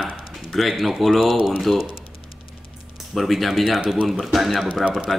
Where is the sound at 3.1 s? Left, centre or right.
Centre.